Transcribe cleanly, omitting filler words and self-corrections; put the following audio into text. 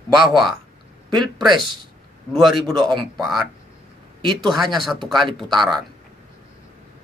Bahwa Pilpres 2024 itu hanya satu kali putaran.